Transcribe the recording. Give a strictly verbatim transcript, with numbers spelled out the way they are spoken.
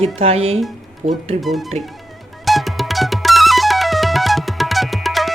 தாயே போற்றி போற்றி.